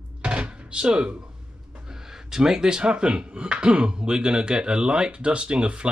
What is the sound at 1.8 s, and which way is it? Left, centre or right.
Speech, centre.